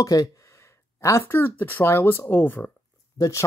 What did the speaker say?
Okay, after the trial was over, the